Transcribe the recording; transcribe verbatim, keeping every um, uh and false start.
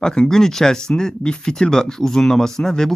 Bakın gün içerisinde bir fitil bırakmış uzunlamasına ve bu